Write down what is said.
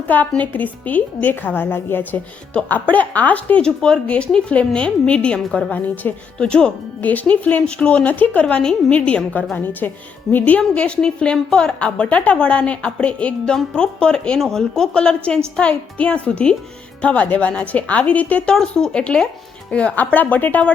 આપને ક્રિસ્પી દેખાવા લાગ્યા છે. તો આપણે આ સ્ટેજ ઉપર ગેસની ફ્લેમને મીડિયમ કરવાની છે. તો જો, ગેસની ફ્લેમ સ્લો નથી કરવાની, મીડિયમ કરવાની છે. મીડિયમ ગેસની ફ્લેમ પર આ બટાટા વડાને આપણે એકદમ પ્રોપર એનો હલકો કલર ચેન્જ થાય ત્યાં સુધી થવા દેવાના છે. આવી રીતે તળશું એટલે આપણા બટેટાવડા.